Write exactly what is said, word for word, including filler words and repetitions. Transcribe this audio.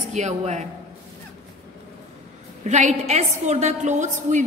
किया हुआ है। Write S for the clothes we.